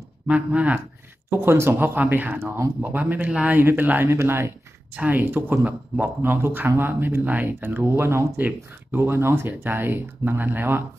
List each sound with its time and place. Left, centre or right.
0.3 s speech: right
1.3 s speech: right
2.0 s speech: right
4.9 s speech: right